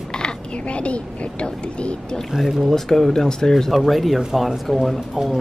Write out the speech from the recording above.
You're ready. You're totally. All right, well, let's go downstairs. A radiothon is going on.